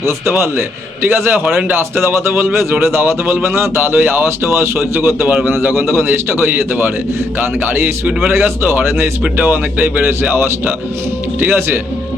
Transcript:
বুঝতে পারলে? ঠিক আছে, হরেনটা আস্তে দাবাতে বলবে, জোরে দাবাতে বলবে না, তাহলে ওই আওয়াজটাও আর সহ্য করতে পারবে না, যখন তখন স্টক হয়ে যেতে পারে। কারণ গাড়ির স্পিড বেড়ে গেছে তো, হরেনের স্পিডটাও অনেকটাই বেড়েছে, আওয়াজটা, ঠিক আছে।